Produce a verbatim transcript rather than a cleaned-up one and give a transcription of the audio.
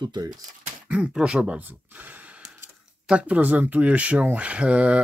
Tutaj jest. Proszę bardzo. Tak prezentuje się.